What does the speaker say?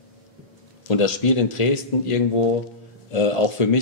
Und das Spiel in Dresden irgendwo auch für mich.